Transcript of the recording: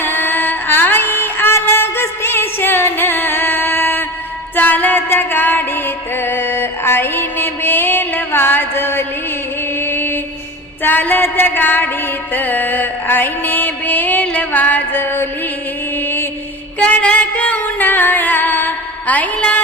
आई आलं ग स्टेशन. चालत्या गाडीत आईने बेल वाजवली. चालत्या गाडीत आईने बेल वाजवली. कडक उन्हाळा आईला.